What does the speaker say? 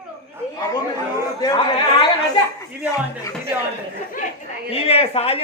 ఇవేమంటే ఇవేమంటే. ఇవే సాలి.